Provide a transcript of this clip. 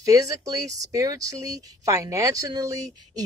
Physically, spiritually, financially,